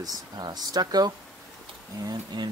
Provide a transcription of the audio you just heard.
Is stucco, and in